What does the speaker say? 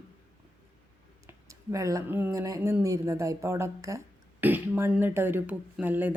വെള്ളം ഇങ്ങനെ നിന്നിരുന്നതാണ്. ഇപ്പോൾ അവിടെയൊക്കെ മണ്ണിട്ട ഒരു നല്ല.